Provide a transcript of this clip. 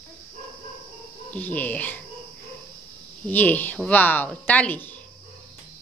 ये वाह, ताली।